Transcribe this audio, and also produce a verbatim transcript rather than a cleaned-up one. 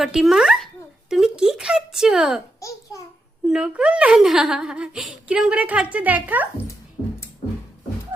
মা, তুমি কি খাচ্ছ? নকুল দানা। কিরম করে খাচ্ছ দেখাও।